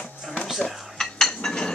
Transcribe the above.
Arms down.